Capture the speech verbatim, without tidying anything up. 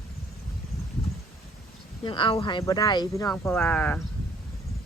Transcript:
ยังเอาใหายบ่ได้พี่น้องเพราะว่า